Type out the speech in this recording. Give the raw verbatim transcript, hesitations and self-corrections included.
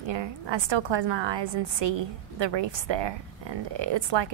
You know, I still close my eyes and see the reefs there, and it's like